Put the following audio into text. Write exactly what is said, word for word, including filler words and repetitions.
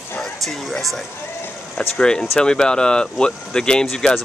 uh, Team U S A. That's great. And tell me about uh, what the games you guys have